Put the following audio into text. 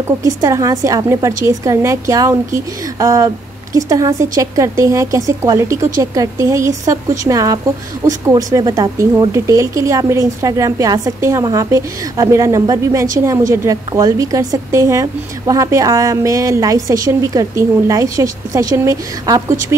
को किस तरह से आपने परचेज़ करना है, क्या उनकी किस तरह से चेक करते हैं, कैसे क्वालिटी को चेक करते हैं, ये सब कुछ मैं आपको उस कोर्स में बताती हूँ। डिटेल के लिए आप मेरे इंस्टाग्राम पे आ सकते हैं, वहाँ पे मेरा नंबर भी मेंशन है, मुझे डायरेक्ट कॉल भी कर सकते हैं। वहाँ पे मैं लाइव सेशन भी करती हूँ। लाइव सेशन में आप कुछ भी।